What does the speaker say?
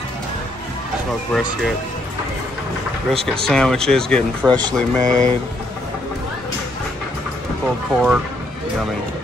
Smoked brisket. Brisket sandwiches getting freshly made. Pulled pork, yummy.